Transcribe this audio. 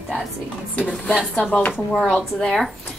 That so you can see the best of both worlds there.